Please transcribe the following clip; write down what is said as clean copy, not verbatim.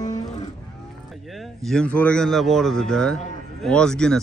Yem so'raganlar bor edi-da. Ozgina.